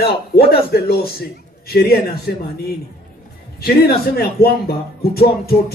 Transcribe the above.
Now, what does the law say? Sheria inasema nini? Sheria inasema ya kwamba kutoa mtoto.